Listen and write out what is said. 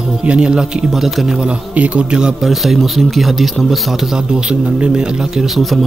हो, यानी अल्लाह की इबादत करने वाला। एक और जगह पर सही मुस्लिम की हदीस नंबर 7299 में अल्लाह के रसूल फरमाते।